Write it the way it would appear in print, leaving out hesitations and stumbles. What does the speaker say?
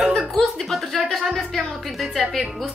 De gust de pătrunjel, așa am mers pe cu intuiția pe gust.